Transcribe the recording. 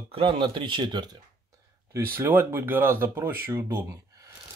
Кран на 3 четверти. То есть сливать будет гораздо проще и удобнее.